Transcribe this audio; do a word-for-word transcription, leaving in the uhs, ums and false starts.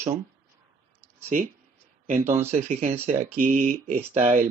¿Sí? Entonces, fíjense, aquí está el